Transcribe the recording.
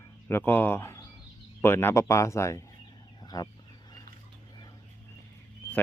แล้วก็ เปิดน้ำประปาใส่ นะครับ